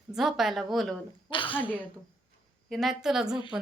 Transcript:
झोपायला बोलवलं. उठ खाली ये तू. हे नाही तुला झोपून.